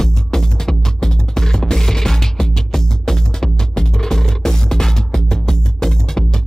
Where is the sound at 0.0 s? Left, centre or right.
Centre.